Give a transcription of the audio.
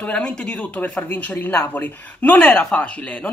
Veramente di tutto per far vincere il Napoli. Non era facile, non